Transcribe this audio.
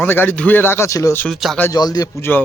আমাদের গাড়ি ধুয়ে রাখা ছিল, শুধু চাকায় জল দিয়ে পুজো হবে।